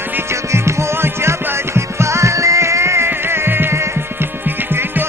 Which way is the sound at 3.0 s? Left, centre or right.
Right.